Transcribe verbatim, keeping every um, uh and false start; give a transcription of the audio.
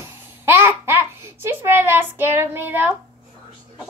She's really that scared of me though.